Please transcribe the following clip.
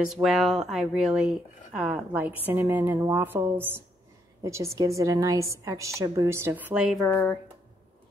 As well, I really like cinnamon and waffles. It just gives it a nice extra boost of flavor.